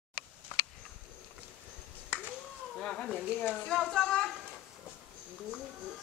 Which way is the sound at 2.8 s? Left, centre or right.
Centre.